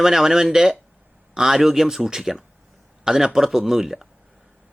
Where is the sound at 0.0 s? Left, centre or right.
Centre.